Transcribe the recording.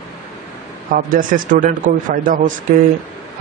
आप जैसे स्टूडेंट को भी फ़ायदा हो सके।